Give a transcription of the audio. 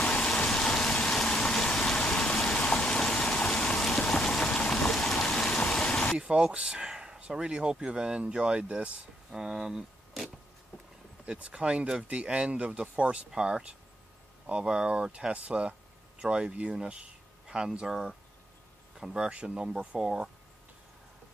Folks, so I really hope you've enjoyed this. It's kind of the end of the first part of our Tesla drive unit Panzer conversion number 4.